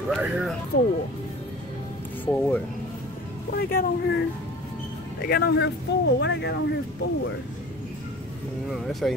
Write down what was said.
Right here. 4. For what? What they got on here? They got on here 4. What they got on here 4? No, that's a.